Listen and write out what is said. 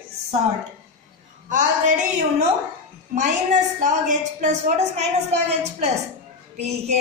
Salt. Already you know minus log H plus. What is minus log H plus? pH.